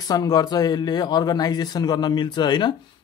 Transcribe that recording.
गर्छ, यसले अर्गनाइजेसन गर्न मिल्छ, होइन?